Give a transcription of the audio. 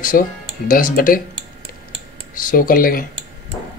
110/100 कर लेंगे।